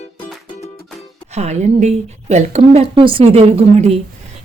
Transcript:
Hi అండి, welcome back to Sridevi Gummadi.